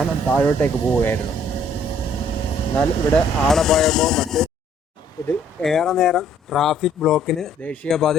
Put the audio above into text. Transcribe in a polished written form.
താഴോട്ടേക്ക് പോവുകയായിരുന്നു. എന്നാൽ ഇവിടെ ആളപായമോ മറ്റ് ഇത് ഏറെ നേരം ട്രാഫിക് ബ്ലോക്കിന് ദേശീയപാത.